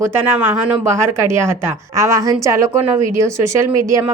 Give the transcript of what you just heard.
પોતાના વાહનો બહાર કાઢ્યા હતા. આ વાહન ચાલકોનો વિડીયો સોશિયલ મીડિયામાં.